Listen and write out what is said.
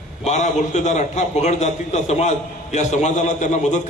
12 बोलतेदार 18 पगड जातीचा समाज, या समाजाला त्यांना मदत.